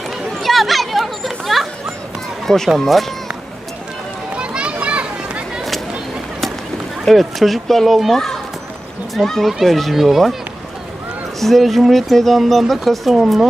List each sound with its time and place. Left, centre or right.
0.4 s a sound: centre
2.7 s speech: centre
4.4 s children playing: right
7.0 s speech: centre
11.3 s speech: centre